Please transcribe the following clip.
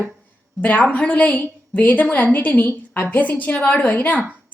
బ్రాహ్మణులై వేదములన్నిటినీ అభ్యసించినవాడు అయిన.